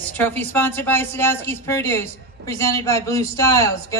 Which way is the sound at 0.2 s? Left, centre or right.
Centre.